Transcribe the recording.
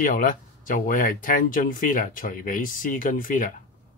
之後咧就會係 tangent theta 除俾 secant theta。